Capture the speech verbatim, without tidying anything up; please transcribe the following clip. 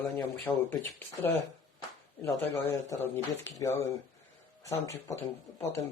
Musiały być pstre, i dlatego jest teraz niebieski z białym samczyk, potem, potem.